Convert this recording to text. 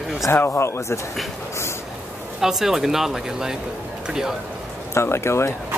How hot was it? I would say like not like LA, but pretty hot. Not like LA? Yeah.